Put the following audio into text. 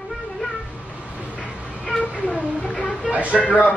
I shook her up.